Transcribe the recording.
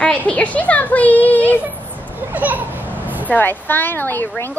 All right, put your shoes on, please. So I finally wrangled